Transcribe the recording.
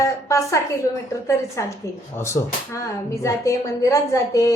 5-6 kilometre तरी चालते. असं? हा, मी जाते, मंदिरात जाते.